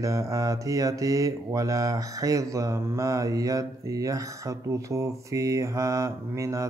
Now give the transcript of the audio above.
الآتية ولاحظ ما يحدث فيها من.